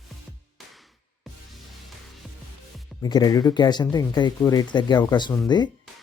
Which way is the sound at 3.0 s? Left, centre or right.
Centre.